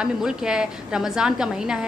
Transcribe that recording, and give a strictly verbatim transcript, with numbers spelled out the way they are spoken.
मुल्क है, रमज़ान का महीना है।